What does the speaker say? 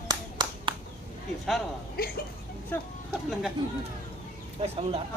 Ki sar wa. Sa, nang ga. Kai sam la.